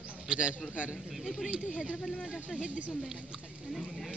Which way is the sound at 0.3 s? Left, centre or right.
Right.